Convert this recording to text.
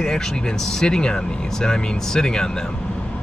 I've actually been sitting on these, and I mean sitting on them.